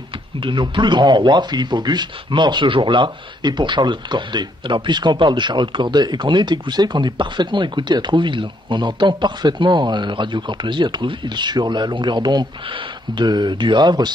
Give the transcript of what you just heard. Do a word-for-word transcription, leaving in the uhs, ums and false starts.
de nos plus grands rois, Philippe Auguste, mort ce jour-là, et pour Charlotte Corday. Alors, puisqu'on parle de Charlotte Corday et qu'on est écouté, qu'on est parfaitement écouté à Trouville, on entend parfaitement Radio Courtoisie à Trouville sur la longueur d'onde de, du Havre.